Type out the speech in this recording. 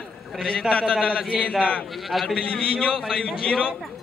Presentata dall'azienda Alpe Livigno, fai un giro.